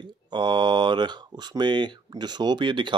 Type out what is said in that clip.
और उसमें जो सोप ये दिखा।